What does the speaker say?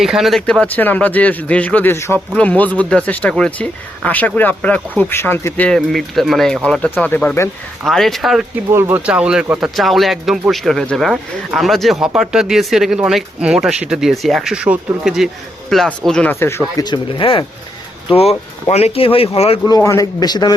এখানে দেখতে পাচ্ছেন আমরা যে জিনিসগুলো দিয়েছি সবগুলো মজবুত দেওয়ার চেষ্টা করেছি। আশা করি আপনারা খুব শান্তিতে মানে হলারটা চালাতে পারবেন। আর এটার কি বলবো চাউলের কথা, চাউল একদম পরিষ্কার হয়ে যাবে। হ্যাঁ, আমরা যে হপারটা দিয়েছি এটা কিন্তু অনেক মোটা শিটে দিয়েছি, 170 কেজি প্লাস ওজন আছে সব কিছু মিলে। হ্যাঁ, তো অনেকেই হয় হলারগুলো অনেক বেশি দামে।